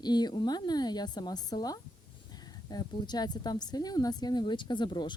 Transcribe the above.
І у мене, я сама з села, получається, там в селі у нас є невеличка заброшка.